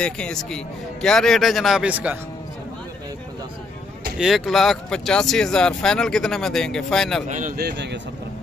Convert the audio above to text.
देखें इसकी क्या रेट है जनाब इसका? 1,85,000। फाइनल कितने में देंगे? फाइनल? फाइनल दे देंगे 70।